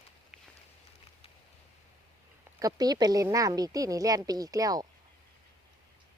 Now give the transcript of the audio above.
กะปีไปเล่นน้ำอีกตินี่แล่นไปอีกแล้ว